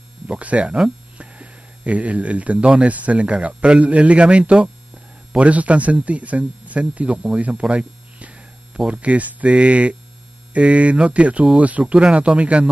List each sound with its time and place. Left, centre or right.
0.3 s speech: right
11.8 s speech: right